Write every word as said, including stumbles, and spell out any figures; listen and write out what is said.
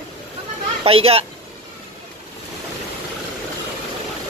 Pahiga.